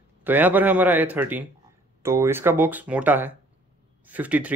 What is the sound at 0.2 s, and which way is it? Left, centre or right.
Speech, centre.